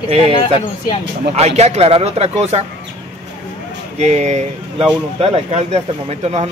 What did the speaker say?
Anunciando. Hay que aclarar otra cosa, que la voluntad del alcalde hasta el momento no ha